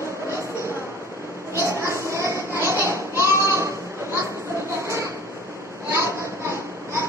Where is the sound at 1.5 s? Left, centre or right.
Right.